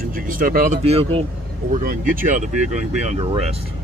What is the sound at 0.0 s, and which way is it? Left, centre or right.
Speech, right.